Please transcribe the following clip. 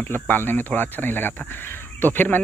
मतलब पालने में थोड़ा अच्छा नहीं लगा था। तो फिर मैंने।